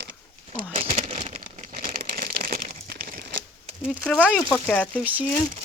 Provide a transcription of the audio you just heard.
Ось. Відкриваю пакети всі.